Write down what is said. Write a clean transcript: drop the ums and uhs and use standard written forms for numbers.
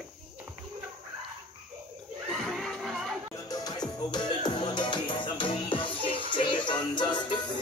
Fantastic.